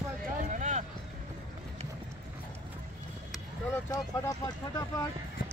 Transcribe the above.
चलो चलो फटाफट फटाफट।